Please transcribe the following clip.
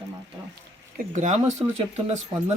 మాత్రం. అంటే గ్రామస్తులు చెప్తున్న స్పందన.